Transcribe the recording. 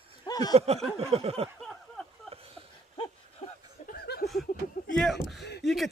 Yeah, you could.